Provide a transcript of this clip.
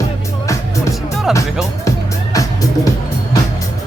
친절한데요?